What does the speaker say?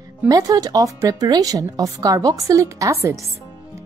Method of preparation of carboxylic acids.